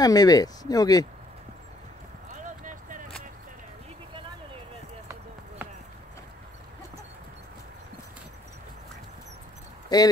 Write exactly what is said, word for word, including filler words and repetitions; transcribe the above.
Semmi vész, nyugi. Hallod, mesterek, mestere? Libika nagyon élvezi ezt a dombozást. Én.